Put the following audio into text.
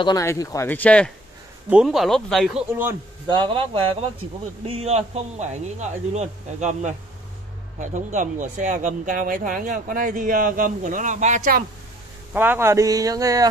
Con này thì khỏi phải chê, 4 quả lốp dày khự luôn. Giờ các bác về các bác chỉ có việc đi thôi, không phải nghĩ ngợi gì luôn. Cái gầm này, hệ thống gầm của xe gầm cao máy thoáng nhá. Con này thì gầm của nó là 300. Các bác là đi những cái.